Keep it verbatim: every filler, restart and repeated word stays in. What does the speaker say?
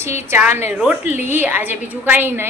ચા ને રોટલી. આજે બીજું કાંઈ નહીં.